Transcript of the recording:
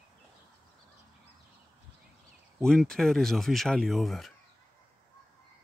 Winter is officially over.